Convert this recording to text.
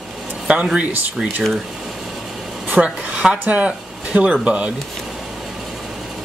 Foundry Screecher, Prakata Pillar Bug,